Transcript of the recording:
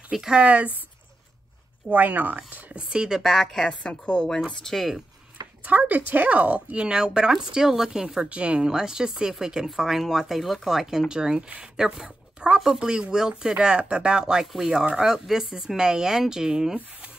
Because why not? See, the back has some cool ones too. It's hard to tell, you know, but I'm still looking for June. Let's just see if we can find what they look like in June. They're probably wilted up about like we are. Oh, this is May and June.